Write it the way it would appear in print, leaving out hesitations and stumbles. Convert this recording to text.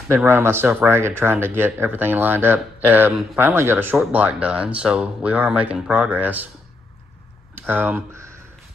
Been running myself ragged trying to get everything lined up. Finally got a short block done, so we are making progress.